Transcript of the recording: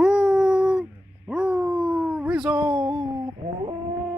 Rizzo.